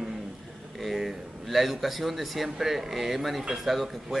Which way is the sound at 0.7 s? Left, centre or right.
Centre.